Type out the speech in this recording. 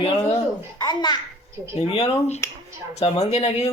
પીવાનો છે? ના. નહીં પીવાનો? ચા બંધ કરી નાખી.